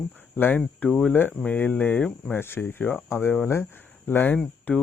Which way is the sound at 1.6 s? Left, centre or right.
Left.